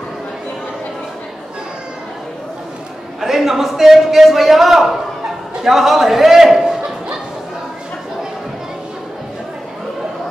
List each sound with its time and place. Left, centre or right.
3.2 s a man's voice: centre